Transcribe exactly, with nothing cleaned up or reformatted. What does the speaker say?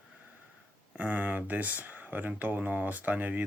Е, Десь орієнтовно останнє відео.